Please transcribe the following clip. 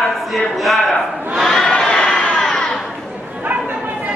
CCM ng'ara.